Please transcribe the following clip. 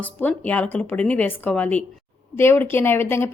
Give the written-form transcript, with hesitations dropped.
Spoon యాలకుల పొడిని వేసుకోవాలి. దేవుడికి నైవేద్యంగా.